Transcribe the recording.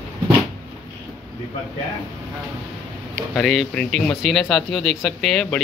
दीपक क्या? अरे printing machine है साथियों, देख सकते हैं बड़ी।